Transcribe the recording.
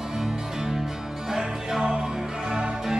And the army.